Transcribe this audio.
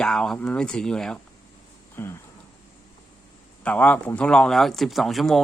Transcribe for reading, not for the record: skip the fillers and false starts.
าวครับ มันไม่ถึงอยู่แล้ว แต่ว่าผมทดลองแล้ว 12 ชั่วโมง